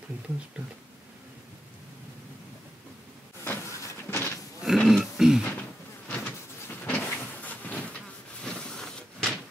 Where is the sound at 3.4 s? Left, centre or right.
Left.